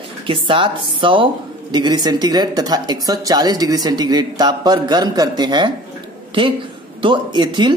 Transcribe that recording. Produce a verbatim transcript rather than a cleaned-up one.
के साथ सौ डिग्री सेंटीग्रेड तथा एक सौ चालीस डिग्री सेंटीग्रेड ताप पर गर्म करते हैं, ठीक, तो एथिल।